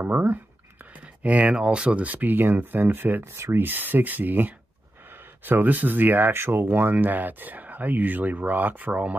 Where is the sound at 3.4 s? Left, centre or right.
Right.